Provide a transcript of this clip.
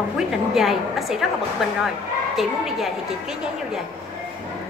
Quyết định về, bác sĩ rất là bực mình rồi. Chị muốn đi về thì chị ký giấy vô về.